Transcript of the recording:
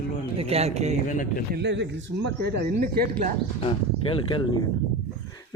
இல்லை, வேணா கேளு. இல்லை இல்லை, சும்மா கேட்டு, அது இன்னும் கேட்டுக்கல. ஆ, கேளு கேளு நீ வேணா.